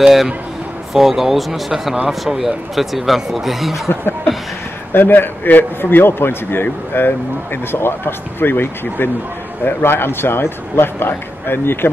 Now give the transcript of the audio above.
4 goals in the second half, so yeah, pretty eventful game. And from your point of view, in the sort of like past 3 weeks, you've been right hand side, left back, and you came